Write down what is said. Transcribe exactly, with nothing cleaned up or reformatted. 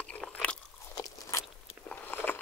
(no speech)